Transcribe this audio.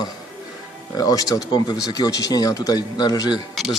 ośce od pompy wysokiego ciśnienia. Tutaj należy bez